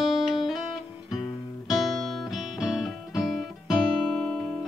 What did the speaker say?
(no speech)